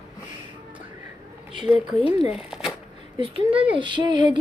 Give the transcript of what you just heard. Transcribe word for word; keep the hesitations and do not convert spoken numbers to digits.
Şuraya koyayım da. Üstünde de şey hediye.